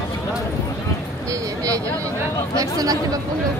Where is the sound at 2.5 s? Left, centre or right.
Right.